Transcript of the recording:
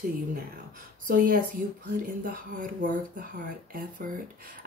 To you now. So yes, you put in the hard work, the hard effort.